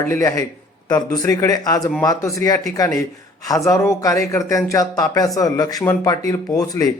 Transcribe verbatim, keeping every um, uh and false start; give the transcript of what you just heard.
वाढलेली आहे. तर दुसरीकडे आज मातोश्री या ठिकाणी हजारो कार्यकर्त्यांच्या ताफ्यासह लक्ष्मण पाटील पोहोचले.